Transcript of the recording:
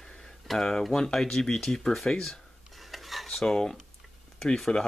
One IGBT per phase, so 3 for the